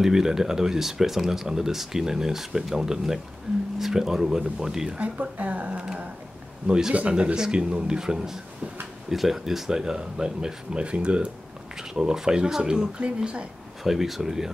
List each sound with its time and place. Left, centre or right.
0.0 s speech: centre
4.9 s speech: right
6.9 s speech: right
13.8 s speech: centre